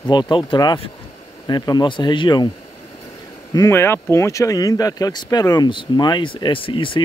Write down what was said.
Voltar o tráfego, né, para nossa região. Não é a ponte ainda aquela que esperamos, mas isso aí.